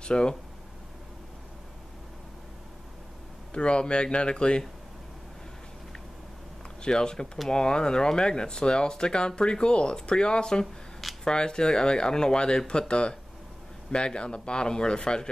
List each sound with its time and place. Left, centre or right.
0.0 s speech: left
3.5 s speech: left
6.8 s speech: left